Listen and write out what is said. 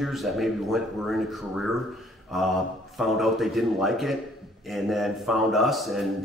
That maybe were in a career, found out they didn't like it, and then found us and